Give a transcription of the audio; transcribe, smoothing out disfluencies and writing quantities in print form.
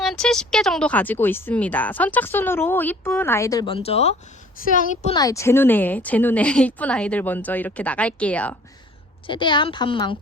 한 70개 정도 가지고 있습니다. 선착순으로 이쁜 아이들 먼저, 수영 이쁜 아이, 제 눈에 이쁜 아이들 먼저 이렇게 나갈게요. 최대한 밥 많고.